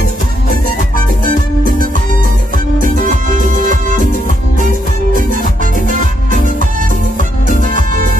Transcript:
(no speech)